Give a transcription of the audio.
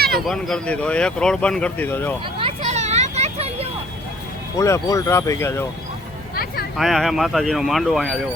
તો બંધ કરી દીધો, એક રોડ બંધ કરી દીધો. જો, ફૂલે ફૂલ ટ્રાફિક છે. જો, અહીંયા હે માતાજીનો માંડવો અહીંયા જો.